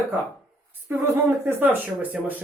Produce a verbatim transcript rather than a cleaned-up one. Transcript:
К. Співрозмовник не знав, що Леся Машина.